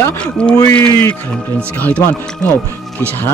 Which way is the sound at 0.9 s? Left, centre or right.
Left.